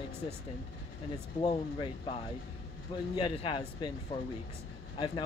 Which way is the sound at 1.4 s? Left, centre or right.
Centre.